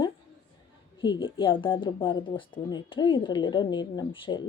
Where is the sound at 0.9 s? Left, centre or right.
Left.